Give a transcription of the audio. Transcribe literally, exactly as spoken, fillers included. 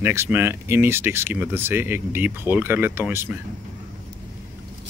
Next मैं इन्हीं sticks की मदद से एक डीप होल कर लेता हूँ इसमें।